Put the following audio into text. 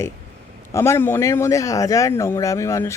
আমার মনের মধ্যে হাজার নোংরামি মানুষ।